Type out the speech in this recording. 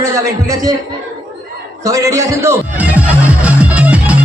যাবেন, ঠিক আছে? সবাই রেডি আছেন তো?